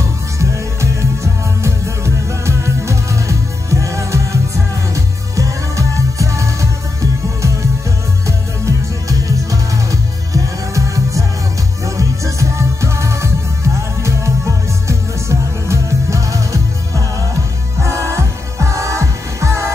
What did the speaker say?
Stay in time with the rhythm and rhyme. Get around town, get around town, where the people look good, where the music is loud. Get around town, no need to stand proud. Add your voice to the sound of the crowd. Ah, ah, ah, ah.